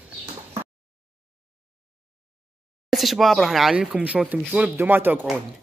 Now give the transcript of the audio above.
هسه شباب راح نعلمكم شلون تمشون بدون ما توقعون.